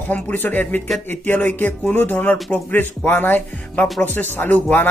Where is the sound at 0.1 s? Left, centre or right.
Left.